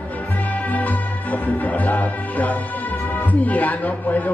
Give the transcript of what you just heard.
La cucaracha. Ya no puedo.